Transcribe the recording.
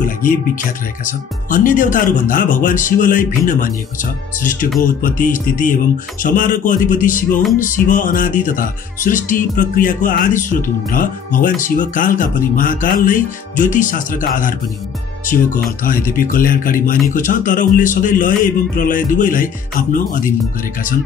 लागि विख्यात रहेका छन्। अन्य देवताहरूभन्दा भगवान शिवलाई भिन्न मानिएको छ। सृष्टिको उत्पत्ति, स्थिति एवं समारोहको अधिपति शिव हुन्। शिव अनादि तथा सृष्टि प्रक्रियाको आदि स्रोत हुन् र भगवान शिव कालका पनि महाकाल नै ज्योतिष शास्त्रका आधार पनि हुन्। शिवको अर्थ यद्यपि कल्याणकारी मानिएको छ, तर उनले सधैँ लय एवं प्रलय दुवैलाई आफ्नो अधीन गरेका छन्।